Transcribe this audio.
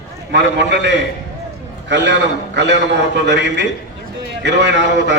మరి మొన్ననే కళ్యాణ మహోత్సవం జరిగింది 24వ తారీఖు.